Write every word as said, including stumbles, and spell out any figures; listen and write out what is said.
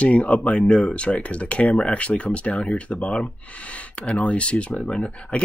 Seeing up my nose, right? Because the camera actually comes down here to the bottom, and all you see is my, my nose. I